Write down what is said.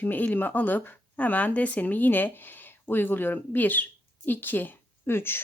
Elime alıp hemen desenimi yine uyguluyorum. 1, 2, 3.